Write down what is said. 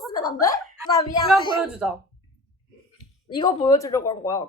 쓰면 안 돼? 나 미안해. 이거 보여주자. 이거 보여주려고 한 거야.